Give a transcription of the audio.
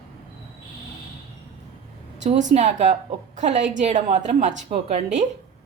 చూసినాక ఒక్క లైక్ చేయడం మాత్రం మర్చిపోకండి.